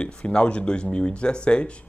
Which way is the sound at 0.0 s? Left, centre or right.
Left.